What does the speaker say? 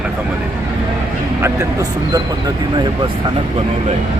स्थानकामध्ये अत्यंत सुंदर पद्धतीनं हे बसस्थानक बनवलं आहे.